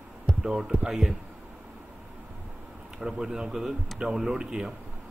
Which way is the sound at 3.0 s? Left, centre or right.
Centre.